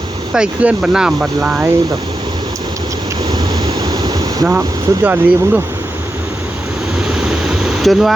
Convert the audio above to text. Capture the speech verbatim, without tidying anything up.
ใต้เขื่อนบัดน้ำบัดหลายแบบ นะครับสุดยอดดีผมดู จนว่า